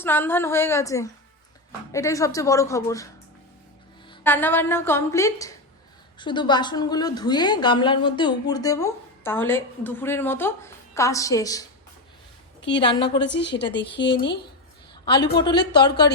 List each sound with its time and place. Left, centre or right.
0.0 s a woman's voice: centre
4.1 s a woman's voice: centre
12.8 s a woman's voice: centre
13.1 s speech: left
15.0 s a woman's voice: centre